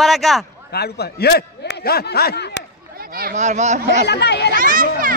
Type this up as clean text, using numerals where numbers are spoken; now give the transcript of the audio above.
का काढ ऊपर ये मार मार।